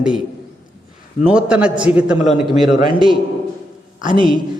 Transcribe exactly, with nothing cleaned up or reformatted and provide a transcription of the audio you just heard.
నూతన జీవితంలోనికి మీరు రండి అని.